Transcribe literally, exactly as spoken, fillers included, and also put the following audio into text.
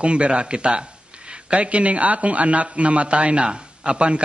Kumbira kita. Kay kining akong anak namatay na, apan.